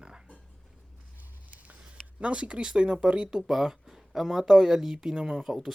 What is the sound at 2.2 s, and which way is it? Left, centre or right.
Speech, right.